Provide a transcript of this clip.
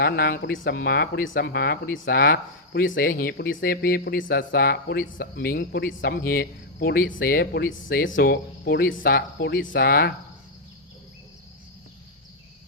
Purisānaṃ purisamā purisamhā purisā purisehi purisebhi purisassa purismiṃ purisamhi purise purisesu purisa purisā.